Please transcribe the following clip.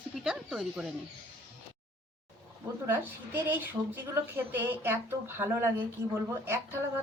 রেসিপিটা তৈরি করে নিই। বন্ধুরা, শীতের এই সবজিগুলো খেতে এত ভালো লাগে কি বলবো, এক থালা ভাত।